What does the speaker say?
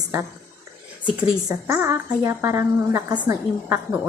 Si Criza Taa, kaya parang lakas ng impact noon.